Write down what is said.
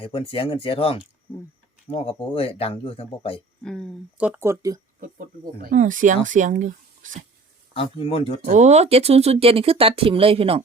ให้เพิ่นเสียเงินเสียทอง หม้อกระโปเอ้ยดังอยู่ทั้งบ่ไป กดกดอยู่ ปดปดบ่ไป เสียงเสียงอยู่ เอานิมนต์หยุด โอ้7007นี่คือตัดถิ่มเลยพี่น้อง